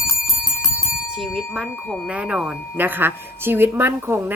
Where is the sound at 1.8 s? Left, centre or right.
Centre.